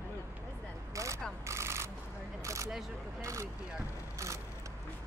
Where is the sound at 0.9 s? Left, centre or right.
Right.